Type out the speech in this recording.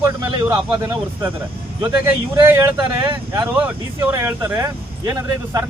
Court ಮೇಲೆ ಇವರು ಆಪಾದನೆ ಹೊರಿಸ್ತಾ ಇದ್ದಾರೆ. ಜೊತೆಗೆ ಇವರೇ ಹೇಳ್ತಾರೆ, ಯಾರು DC ಅವರೇ ಹೇಳ್ತಾರೆ, ಏನಂದ್ರೆ ಇದು.